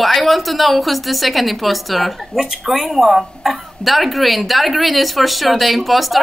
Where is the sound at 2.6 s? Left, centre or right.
Centre.